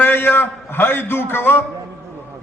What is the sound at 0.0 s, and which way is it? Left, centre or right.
A man's voice, left.